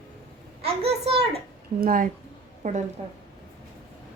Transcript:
अगं सोड. नाही पडल तर.